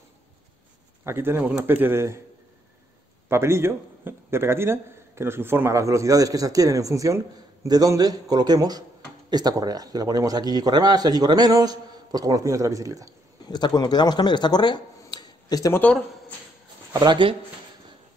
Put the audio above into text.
Aquí tenemos una especie de papelillo, de pegatina, que nos informa las velocidades que se adquieren en función de dónde coloquemos esta correa. Si la ponemos aquí corre más, si aquí corre menos, pues como los pines de la bicicleta. Cuando queramos cambiar esta correa, este motor, habrá que